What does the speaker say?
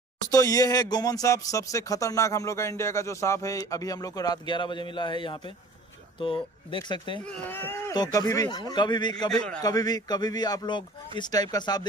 दोस्तों ये है गोमन सांप, सबसे खतरनाक हम लोग का इंडिया का जो सांप है। अभी हम लोग को रात 11 बजे मिला है यहाँ पे, तो देख सकते हैं। तो कभी भी आप लोग इस टाइप का सांप।